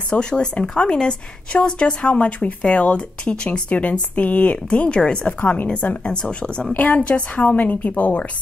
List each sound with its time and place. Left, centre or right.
0.1 s speech: left
3.7 s speech: left
6.8 s speech: left